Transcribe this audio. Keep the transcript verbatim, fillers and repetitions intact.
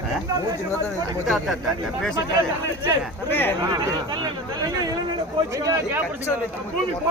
மூச்சு. பேசிட்டு.